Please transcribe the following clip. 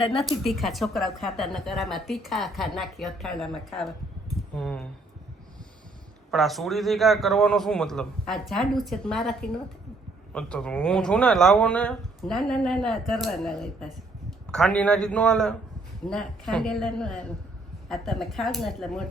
નથી તીખા છોકરાઓ ખાતા, નકર આમાં તીખા આખા નાખી અથાણામાં ખાવા. પણ આ સુડીથી કા કરવાનો શું મતલબ? આ જાડું છે તો મારાથી ન થાય. તો હું છું ને, લાવો ને. ના ના ના ના, કરવાના હોય પાછા. ખાંડી નાખી જ ન હાલે? ના, ખાંડેલા ન હાલે. આ તમે ખાવ ને એટલે મોઢ.